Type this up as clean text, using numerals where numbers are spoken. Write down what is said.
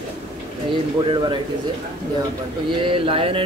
ये imported varieties है यहाँ पर। तो ये लायन।